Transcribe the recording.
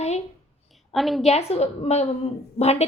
आहे. आणि गॅस भांडे.